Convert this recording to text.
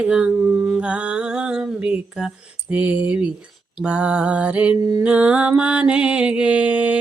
ಗಂಗಾಂಬಿಕಾ ದೇವಿ ಬಾರೆನ್ನ ಮನೆಗೆ.